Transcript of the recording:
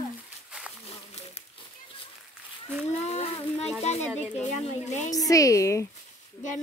No hay tales de que ya no hay leña. Sí. Ya.